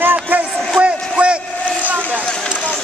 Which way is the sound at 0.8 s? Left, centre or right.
Right.